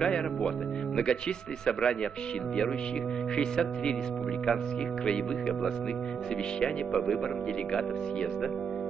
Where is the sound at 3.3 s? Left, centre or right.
Left.